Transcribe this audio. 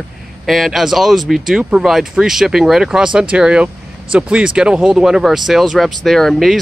And as always, we do provide free shipping right across Ontario. So please get a hold of one of our sales reps. They are amazing.